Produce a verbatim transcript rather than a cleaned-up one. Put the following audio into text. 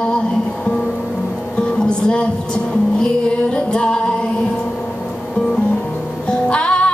I was left here to die. I